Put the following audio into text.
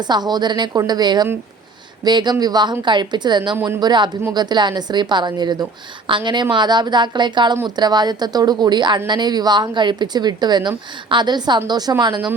സഹോദരനെ കൊണ്ട് വേഗം വേഗം വിവാഹം കഴിപ്പിച്ചതെന്ന് മുൻപൊരു അഭിമുഖത്തിൽ അനുശ്രീ പറഞ്ഞിരുന്നു. അങ്ങനെ മാതാപിതാക്കളെക്കാളും ഉത്തരവാദിത്തത്തോടു കൂടി അണ്ണനെ വിവാഹം കഴിപ്പിച്ചു വിട്ടുവെന്നും അതിൽ സന്തോഷമാണെന്നും.